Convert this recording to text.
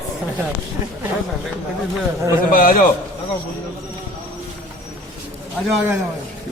भाई आ जाओ। आ जाओ, आ जाओ।